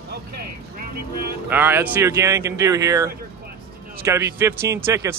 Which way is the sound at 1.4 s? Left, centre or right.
Centre.